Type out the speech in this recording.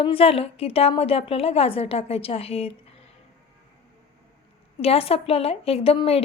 झालं की त्यामध्ये आपल्याला गाजर टाकायचे आहेत. गॅस आपल्याला एकदम.